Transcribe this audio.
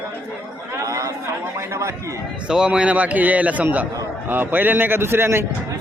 सव्वा महिना बाकी आहे. सव्वा महिना बाकी यायला समजा. पहिले नाही का दुसऱ्या नाही?